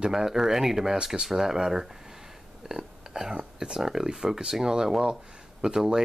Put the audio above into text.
Or any Damascus for that matter. It's not really focusing all that well, but the